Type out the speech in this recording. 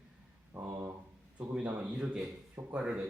조금이나마 이르게 효과를.